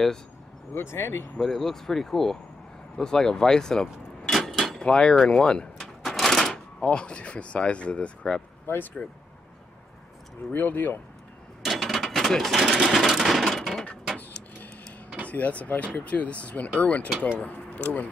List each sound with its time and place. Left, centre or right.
0.7 s speech: left
1.4 s speech: centre
3.0 s vehicle: centre
4.8 s speech: centre
5.3 s a sound: centre
6.5 s speech: centre
8.6 s speech: left
10.5 s speech: left
11.6 s cash register: centre
12.7 s a sound: centre
15.2 s speech: left